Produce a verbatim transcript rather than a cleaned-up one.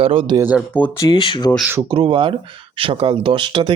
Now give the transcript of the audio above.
এগারো দুই হাজার পঁচিশ রোজ শুক্রবার সকাল দশটা থেকে।